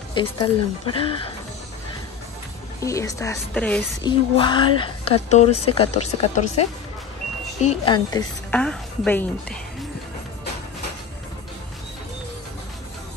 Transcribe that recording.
Esta lámpara. Y estas tres igual, 14, 14, 14. Y antes a 20.